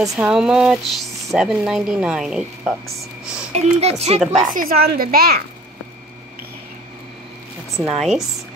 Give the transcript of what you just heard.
How much? $7.99, $8. And the checklist is on the back. That's nice.